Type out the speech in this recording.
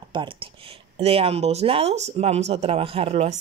Parte de ambos lados vamos a trabajarlo así.